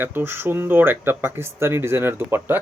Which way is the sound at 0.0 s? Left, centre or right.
Right.